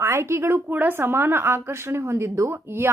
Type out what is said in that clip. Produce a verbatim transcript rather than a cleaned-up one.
ಆಯ್ಕೆಗಳು ಕೂಡ ಸಮಾನ ಆಕರ್ಷಣೆ ಹೊಂದಿದ್ದು. ಈ.